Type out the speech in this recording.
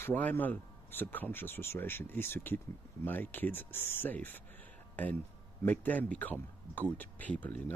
Primal subconscious frustration is to keep my kids safe and make them become good people.